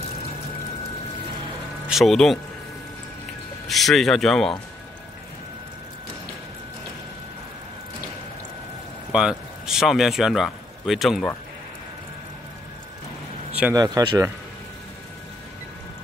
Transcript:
手动试一下卷网，往上面旋转为正转。现在开始。